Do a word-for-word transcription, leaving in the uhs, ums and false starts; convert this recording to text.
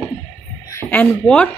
And what